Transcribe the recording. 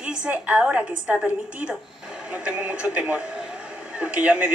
Ahora que está permitido. No tengo mucho temor, porque ya me dio.